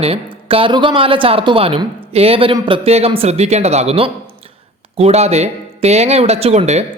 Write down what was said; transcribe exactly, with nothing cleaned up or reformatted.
കറുകമാല ചാർത്തുവാനും ഏവരും പ്രത്യേകം ശ്രദ്ധിക്കേണ്ടതാകുന്നു. കൂടാതെ തേങ്ങയുടച്ചുകൊണ്ട്.